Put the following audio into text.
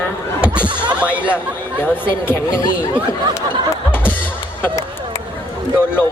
ทำไมล่ะ เดี๋ยวเส้นแข็งอย่างนี้ โดนลม